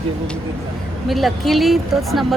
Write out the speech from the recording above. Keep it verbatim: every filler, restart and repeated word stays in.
मी luckily तोच number.